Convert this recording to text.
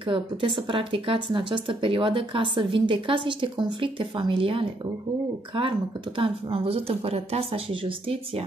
Puteți să practicați în această perioadă ca să vindecați niște conflicte familiale. Uhu, karmă, că tot am văzut împărăteasa și justiția.